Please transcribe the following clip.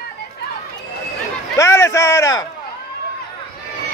Dale, Sara.